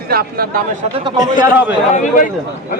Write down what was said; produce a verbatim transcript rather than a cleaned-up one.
আপনার দামের সাথে তো কম্পেয়ার হবে।